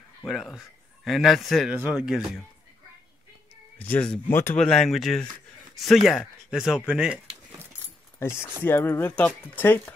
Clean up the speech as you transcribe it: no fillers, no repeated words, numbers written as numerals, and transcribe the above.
What else? And that's it. That's all it gives you. It's just multiple languages. So yeah, let's open it. I see I ripped off the tape.